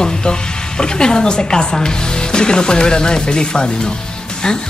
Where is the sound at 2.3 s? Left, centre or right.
Left.